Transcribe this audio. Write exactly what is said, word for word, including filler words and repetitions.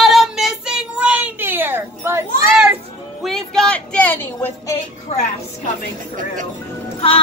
A missing reindeer. But first, we've got Denny with eight crafts coming through.